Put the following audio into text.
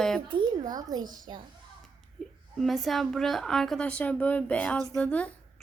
Değil mi abla ya? Mesela bura arkadaşlar böyle beyazladı.